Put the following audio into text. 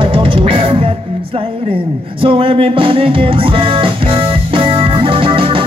Don't you ever get sliding? So everybody gets set.